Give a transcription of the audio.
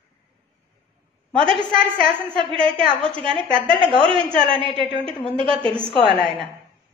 మొదటిసారి శాసనసభ్యుడైతే అవ్వచ్చు, కానీ పెద్దల్ని గౌరవించాలనేటటువంటిది ముందుగా తెలుసుకోవాలి ఆయన.